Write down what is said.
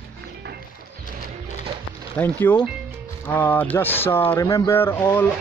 Thank you. Just remember all.